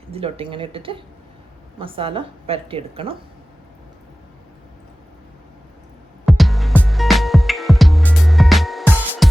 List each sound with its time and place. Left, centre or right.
0.1 s a woman's voice: centre
6.2 s music: centre